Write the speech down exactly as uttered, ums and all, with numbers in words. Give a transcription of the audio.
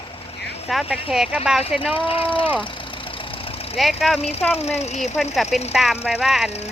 สาวตะแขกกับบ่าวเซโน และก็มีซ่องหนึ่งอีกเพิ่นก็เป็นตามไว้ว่าอัน